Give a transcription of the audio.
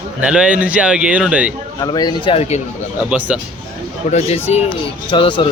45 నుంచి 50 కేజీలు ఉంటుంది. 45 నుంచి 50 కేజీలు ఉంటుంది అన్న. బస్తా. ఒకటి వచ్చేసి 1400.